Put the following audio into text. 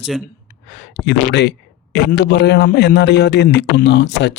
ഇതോടെ എന്ത് പറയണം എന്നറിയാതെ നിൽക്കുന്ന സച്ചി.